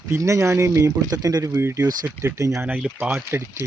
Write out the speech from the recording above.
പിന്നെ ഞാൻ മീൻപിടുത്തത്തിന്റെ ഒരു വീഡിയോസ് ഇട്ടിട്ട് ഞാൻ അതിൽ പാട്ട് എഡിറ്റ്.